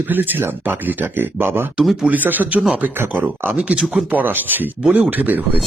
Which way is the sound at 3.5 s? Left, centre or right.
Right.